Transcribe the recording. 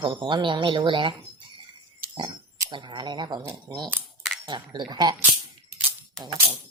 ผมก็ยังไม่รู้เลยนะ ปัญหาเลยนะผมทีนี้ หลุดแล้ว นี่นะผม